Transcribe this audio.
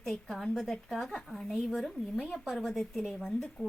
காண்பதற்காக அனைவரும் இமய பர்வதத்திலே வந்து.